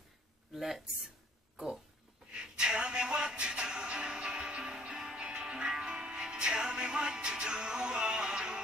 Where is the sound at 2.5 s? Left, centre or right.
Right.